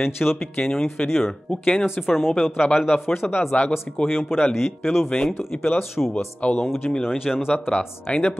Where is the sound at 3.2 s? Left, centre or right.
Centre.